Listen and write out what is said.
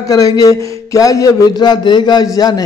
करेंगे क्या ये विड्रा देगा या नहीं।